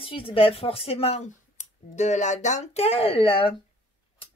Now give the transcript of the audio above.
Ensuite, ben forcément, de la dentelle.